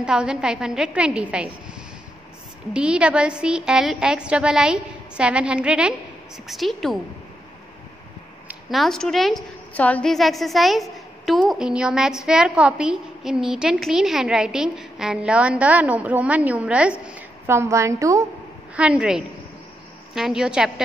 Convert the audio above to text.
1525. D C C L X I I 762. Now students, solve this exercise 2 in your Mathsfare copy in neat and clean handwriting and learn the Roman numerals from 1 to 100. And your chapter.